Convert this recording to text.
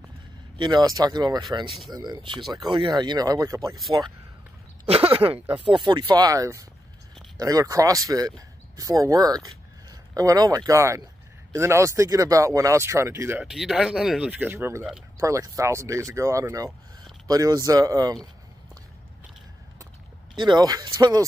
You know, I was talking to all my friends, and then she's like, oh yeah, you know, I wake up like at 4:45, and I go to CrossFit before work. I went, oh my God. And then I was thinking about when I was trying to do that. I don't know if you guys remember that. Probably like 1,000 days ago. I don't know. But it was, you know, it's one of those